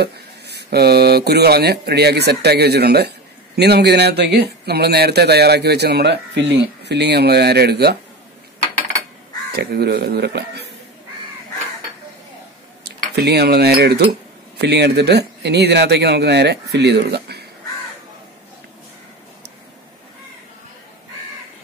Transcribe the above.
കുരു കളഞ്ഞ് റെഡിയാക്കി സെറ്റാക്കി വെച്ചിട്ടുണ്ട്. ഇനി നമുക്ക് ഇതിനകത്തേക്ക് നമ്മൾ നേരത്തെ തയ്യാറാക്കി വെച്ച നമ്മുടെ ഫില്ലിങ് നമ്മൾ നേരെ എടുക്കുക. ചക്കക്കുരു ദൂരെ കളയാം. ഫില്ലിങ് നമ്മൾ നേരെ എടുത്തു. ഫില്ലിങ് എടുത്തിട്ട് ഇനി ഇതിനകത്തേക്ക് നമുക്ക് നേരെ ഫില്ല് ചെയ്ത് കൊടുക്കാം.